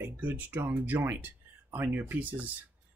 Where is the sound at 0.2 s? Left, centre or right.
Right.